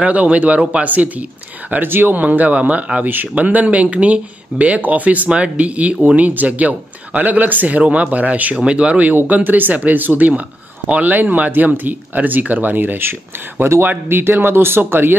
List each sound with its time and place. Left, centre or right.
0.0 s speech: right
9.1 s speech: right